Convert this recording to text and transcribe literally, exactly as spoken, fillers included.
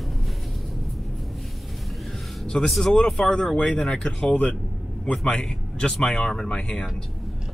So this is a little farther away than I could hold it with my just my arm and my hand.